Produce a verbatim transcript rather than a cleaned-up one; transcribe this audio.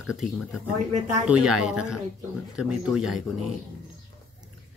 กระทิงมันจะเป็นตัวใหญ่นะครับ จะมีตัวใหญ่กว่านี้